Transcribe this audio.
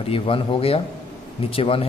और ये 1 हो गया, नीचे 1 है।